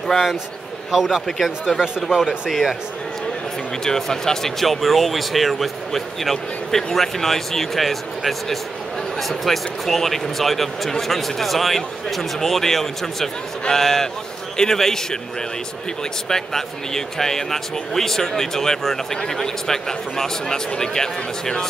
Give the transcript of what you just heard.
Brands hold up against the rest of the world at CES? I think we do a fantastic job. We're always here with people recognise the UK as a place that quality comes out of in terms of design, in terms of audio, in terms of innovation, really. So people expect that from the UK, and that's what we certainly deliver, and I think people expect that from us, and that's what they get from us here at